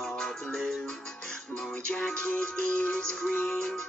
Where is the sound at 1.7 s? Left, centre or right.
Left.